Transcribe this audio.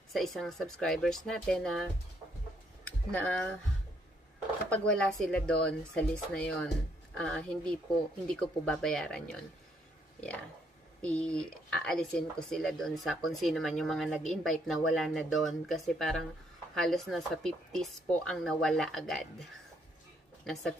Sa isang subscribers natin na kapag wala sila doon sa list na yon, hindi ko po babayaran yon. Yeah. Iaalisin ko sila doon sa kung sino man yung mga nag-invite na wala na doon kasi parang halos nasa 50s po ang nawala agad. Nasa